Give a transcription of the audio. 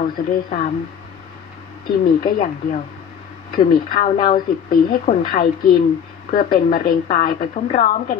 ซะด้วยซ้ำ ที่มีก็อย่างเดียว คือมีข้าวเน่า10 ปีให้คนไทยกิน เพื่อเป็นมะเร็งตายไปพร้อมๆกัน